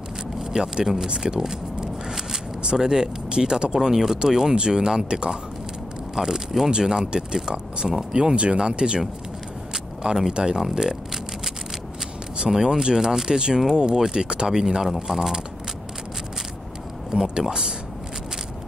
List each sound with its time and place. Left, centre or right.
0.4 s vehicle: centre
0.9 s shuffling cards: centre
2.6 s speech: centre
10.3 s speech: centre
12.4 s speech: centre
14.6 s speech: centre
17.1 s speech: right